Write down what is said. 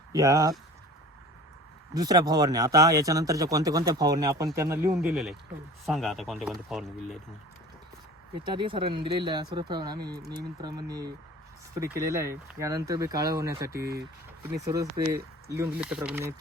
या दुसऱ्या फवारण्या, आता याच्यानंतरच्या कोणत्या कोणत्या फवारण्या आपण त्यांना लिहून दिलेल्या आहे? हो. सांगा आता कोणत्या कोणत्या फवारण्या दिलेल्या आहेत तुम्हाला. याच्या आधी सरांनी दिलेल्या सर्व प्रमाणे आम्ही नियमितप्रमाणे स्प्रे केलेला आहे. यानंतर बी काळं होण्यासाठी त्यांनी सर्व स्प्रे लिहून दिले त्याप्रमाणे.